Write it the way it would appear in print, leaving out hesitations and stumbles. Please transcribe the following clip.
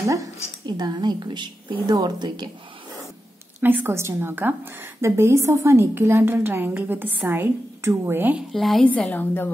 ഇതാണ് ഇക്വേഷൻ. അപ്പോൾ ഇത് ഓർത്ത് വയ്ക്കുക. നെക്സ്റ്റ് ക്വസ്റ്റ്യൻ നോക്കാം. The base of an equilateral triangle with side 2a lies along the